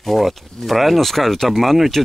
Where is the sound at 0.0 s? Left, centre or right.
Centre.